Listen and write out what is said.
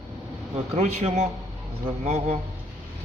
Викручуємо зливного.